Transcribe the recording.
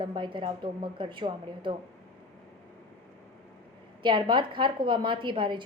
લંબાઈ ધરાવતો મગર જોવા મળ્યો હતો. ત્યારબાદ ખારકુવામાંથી ભારે.